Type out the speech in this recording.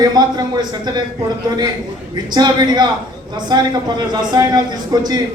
ఏమాత్రం కూడా శ్రద్ధ లేకపోవడంతో విచ్చలవిడిగా రసాయనాలు తీసుకొచ్చి.